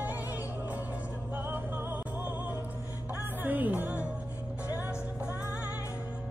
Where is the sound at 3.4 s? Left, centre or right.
Right.